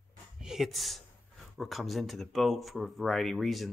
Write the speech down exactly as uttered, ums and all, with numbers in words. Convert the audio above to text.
hits or comes into the boat for a variety of reasons.